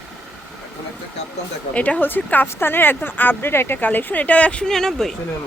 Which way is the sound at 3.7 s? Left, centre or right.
Left.